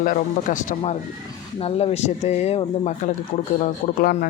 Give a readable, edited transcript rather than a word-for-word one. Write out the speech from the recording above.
ரொம்ப கஷ்டமாக இருக்குது. நல்ல விஷயத்தையே வந்து மக்களுக்கு கொடுக்கலான்னு.